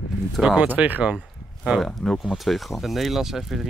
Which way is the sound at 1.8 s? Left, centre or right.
Centre.